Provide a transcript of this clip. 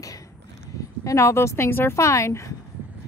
And all those things are fine.